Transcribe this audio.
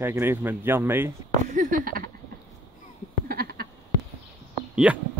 Kijken even met Jan mee. Ja.